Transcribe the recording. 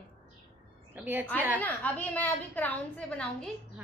अभी अच्छी आ रही ना, अभी मैं अभी क्राउन से बनाऊंगी।